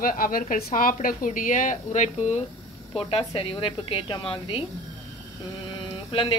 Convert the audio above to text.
அவர்கள் சாப்பிடக்கூடிய உரைப்பு போட்டால் சரி, உரைப்புக்கு ஏற்ற மாதிரி. குழந்தை.